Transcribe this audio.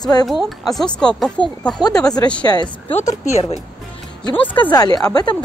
Своего Азовского похода возвращаясь, Петр I. Ему сказали об этом.